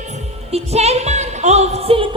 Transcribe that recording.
The chairman of Silicon.